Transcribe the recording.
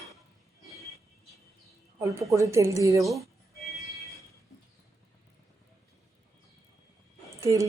অল্প করে তেল দিয়ে দেবো। তেল।